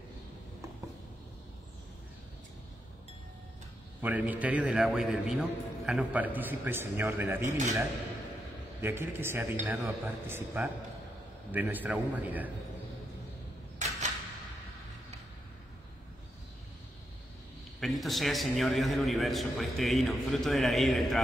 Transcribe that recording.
Por el misterio del agua y del vino, haznos partícipes, Señor, de la divinidad de aquel que se ha dignado a participar de nuestra humanidad. Bendito sea, Señor Dios del universo, por este vino, fruto de la vida y del trabajo.